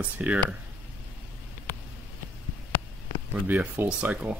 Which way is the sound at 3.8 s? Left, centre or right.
Right.